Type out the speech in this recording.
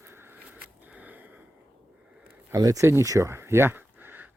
Але це нічого. Я